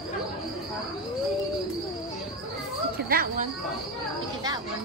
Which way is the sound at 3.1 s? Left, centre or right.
Right.